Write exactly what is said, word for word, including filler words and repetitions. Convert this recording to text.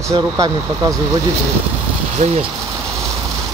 Я руками показываю водителю заезд.